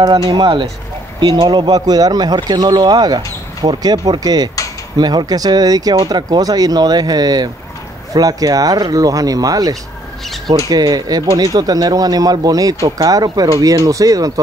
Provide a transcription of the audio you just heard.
Animales y no los va a cuidar, mejor que no lo haga. ¿Por qué? Porque mejor que se dedique a otra cosa y no deje flaquear los animales, porque es bonito tener un animal bonito, caro, pero bien lucido. Entonces,